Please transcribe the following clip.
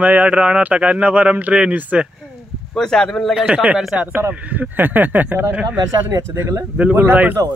मैं यार डराना तक करना पर हम ट्रेन इससे कोई साथ में नहीं लगा, स्टाफ मेरे साथ सारा स्टाफ मेरे साथ नहीं अच्छा देख ले। बिल्कुल राइट।